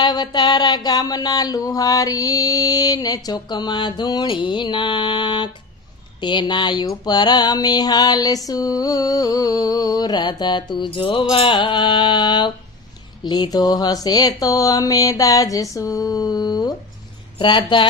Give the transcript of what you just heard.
તારા ગામના લુહારીને ચોકમાં ધૂણી નાખ, તેના ઉપર અમે હાલશું, રાધા તું જોવા લીધો હશે તો અમે દાજશું. રાધા.